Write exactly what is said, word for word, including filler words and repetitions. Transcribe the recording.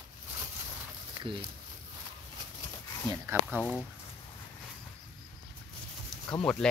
คือ เนี่ยนะครับเขา เขาหมดแรง